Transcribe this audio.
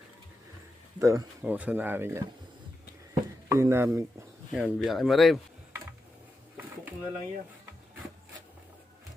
Ito, buksan namin yan. Hindi namin, yan, biyak. Ay, Marem. Pukpok na lang yan.